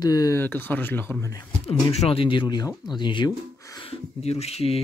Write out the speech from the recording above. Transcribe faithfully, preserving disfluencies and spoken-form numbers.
كتخرج الآخر من هنا. المهم شنو غادي نديرو ليها؟ غادي نجيو نديرو شي.